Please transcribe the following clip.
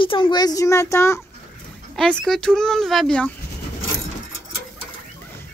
Petite angoisse du matin, est-ce que tout le monde va bien?